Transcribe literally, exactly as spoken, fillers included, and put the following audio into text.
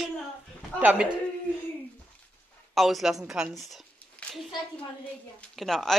damit auslassen kannst. Ich zeig dir mal Regia. Genau.